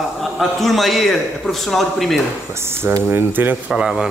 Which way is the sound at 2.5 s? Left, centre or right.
Right.